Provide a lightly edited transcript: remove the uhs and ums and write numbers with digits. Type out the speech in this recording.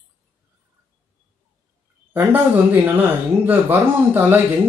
ரெண்டாவது வந்து என்னன்னா, இந்த வர்மத்தால எந்த